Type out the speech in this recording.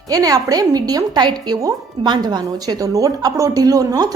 એને આપણે medium tight એવો બાંધવાનો છે. તો લોટ આપણો ઢીલો ન